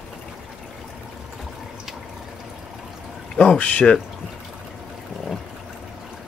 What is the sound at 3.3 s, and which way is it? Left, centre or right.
Speech, centre.